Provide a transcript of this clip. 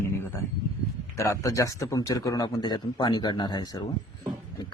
निघत आहे. तर आता जास्त पंक्चर करून आपण त्याच्यातून पाणी काढणार आहे सर्व. आणि.